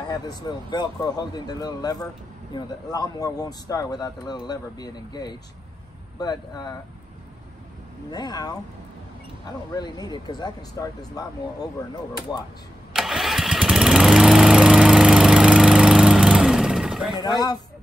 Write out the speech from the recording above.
I have this little Velcro holding the little lever. You know, the lawnmower won't start without the little lever being engaged. But now I don't really need it because I can start this lawnmower over and over. Watch. Turn it off.